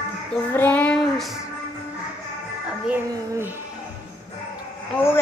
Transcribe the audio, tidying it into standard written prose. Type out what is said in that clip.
तो फ्रेंड्स अभी हो।